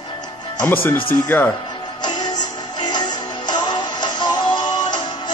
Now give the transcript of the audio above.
I'm gonna send this to you guys.